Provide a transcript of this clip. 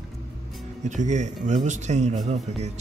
이게 되게 외부 stain이라서 되게.